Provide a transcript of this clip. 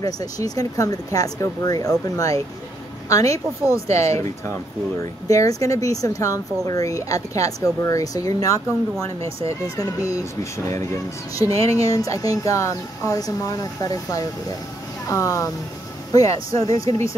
Us that she's going to come to the Catskill Brewery open mic on April Fool's Day. There's going to be tomfoolery. There's going to be some tomfoolery at the Catskill Brewery, so you're not going to want to miss it. There's going to be shenanigans. Shenanigans. I think, oh, there's a monarch butterfly over there. But yeah, so there's going to be some